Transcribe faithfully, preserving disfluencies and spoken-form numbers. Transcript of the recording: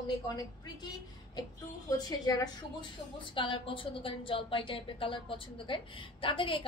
অনেক অনেক প্রিটি। একটু হচ্ছে যারা সবুজ সবুজ কালার পছন্দ করেন, জলপাই টাইপের কালার পছন্দ করেন, তাদের এই।